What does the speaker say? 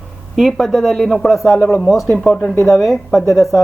ಈ ಪದ್ಯದಲ್ಲಿನೂ ಕೂಡ ಸಾಲುಗಳು ಮೋಸ್ಟ್ ಇಂಪಾರ್ಟೆಂಟ್ ಇದ್ದಾವೆ. ಪದ್ಯದ ಸಾಲು.